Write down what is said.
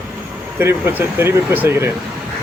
தெரிவிப்பு செய்கிறேன்.